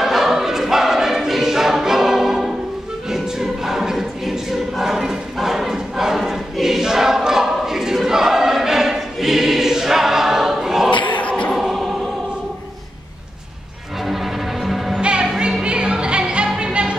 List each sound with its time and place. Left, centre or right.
0.0 s choir: centre
10.9 s a sound: left
11.5 s music: centre
14.0 s music: centre
14.9 s music: right